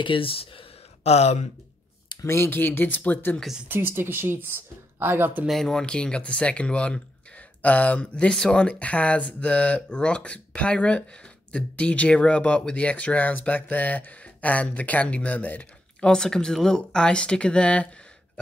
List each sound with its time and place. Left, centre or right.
2.2 s speech: left
3.6 s speech: right
5.5 s speech: centre; by 16.1 s left
16.1 s speech: centre